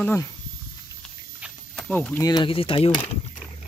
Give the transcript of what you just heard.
Wow, ini lagi tayo.